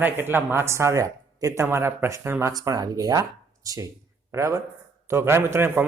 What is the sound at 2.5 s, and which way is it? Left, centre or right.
Speech, right.